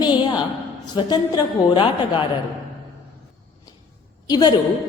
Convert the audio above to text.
ಹೆಮ್ಮೆಯ ಸ್ವತಂತ್ರ ಹೋರಾಟಗಾರರು. ಇವರು.